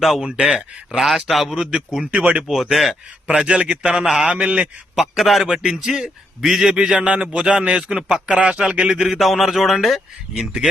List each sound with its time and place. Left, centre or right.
0.0 s a man's voice: centre
0.5 s a man's voice: centre
1.0 s a man's voice: centre
2.0 s speech: right
2.6 s a man's voice: centre
3.4 s speech: right
4.3 s speech: right
4.9 s a man's voice: centre
9.0 s a man's voice: centre